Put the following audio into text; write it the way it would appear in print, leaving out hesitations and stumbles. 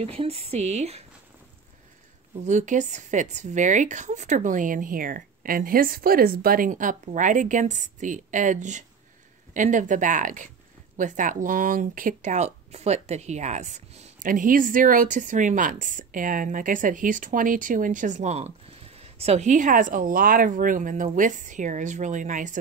You can see Lucas fits very comfortably in here, and his foot is butting up right against the end of the bag with that long kicked out foot that he has. And he's 0 to 3 months. And like I said, he's 22 inches long. So he has a lot of room, and the width here is really nice.